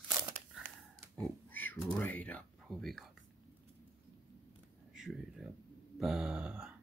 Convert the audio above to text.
Oh, straight up. Who we got? Straight up.